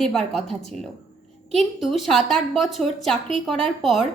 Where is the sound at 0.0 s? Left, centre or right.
Centre.